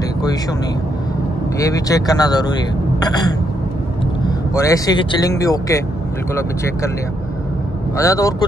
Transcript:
कोई इशू नहीं है, ये भी चेक करना ज़रूरी है। और एसी की चिलिंग भी ओके, बिल्कुल अभी चेक कर लिया। अच्छा तो और कुछ।